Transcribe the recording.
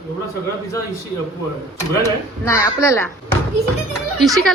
एवढा सगळा पिझ्झा शुभ्राला आहे. नाही, आपल्याला. इशिका.